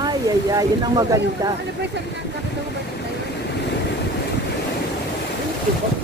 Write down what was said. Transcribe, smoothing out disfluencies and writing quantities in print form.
Ay, ay, ay, yun ang maganda. Anniversary na nakita mo ba yun?